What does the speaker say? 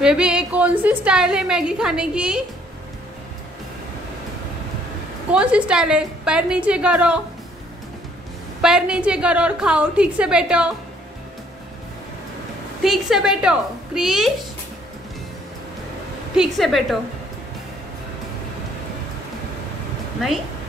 Baby ये कौन सी style है मैगी खाने की? कौन सी स्टाइल है? पैर नीचे करो, पैर नीचे करो और खाओ। ठीक से बैठो, ठीक से बैठो क्रिश, ठीक से बैठो। नहीं।